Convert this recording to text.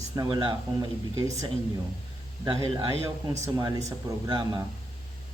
Na wala akong maibigay sa inyo dahil ayaw kong sumali sa programa.